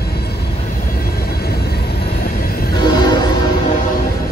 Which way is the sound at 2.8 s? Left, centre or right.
Centre.